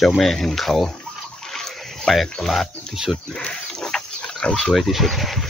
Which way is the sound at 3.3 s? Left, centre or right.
Centre.